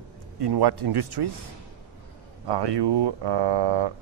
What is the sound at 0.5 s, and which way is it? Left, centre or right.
Speech, right.